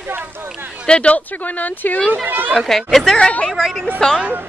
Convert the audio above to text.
The adults are going on too? Okay. Is there a hayriding song?